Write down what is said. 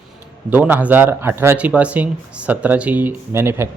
2018ची passing, 17ची.